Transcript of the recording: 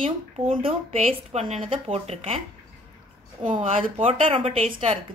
பூண்டும் பேஸ்ட் பண்ணினதை போட்டிருக்கேன். அது போட்டால் ரொம்ப டேஸ்ட்டாக இருக்குது.